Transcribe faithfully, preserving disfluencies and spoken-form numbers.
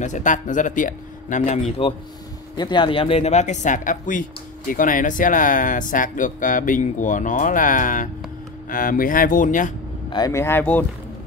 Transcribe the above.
Nó sẽ tắt, nó rất là tiện, năm mươi lăm nghìn thôi. Tiếp theo thì em lên cho bác cái sạc ắc quy. Thì con này nó sẽ là sạc được à, bình của nó là à, mười hai vôn nhá. Đấy, mười hai vôn.